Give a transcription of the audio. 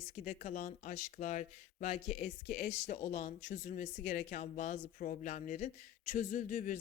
Eskide kalan aşklar, belki eski eşle olan çözülmesi gereken bazı problemlerin çözüldüğü bir